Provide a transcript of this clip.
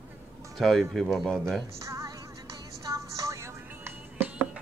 Tell you people about that.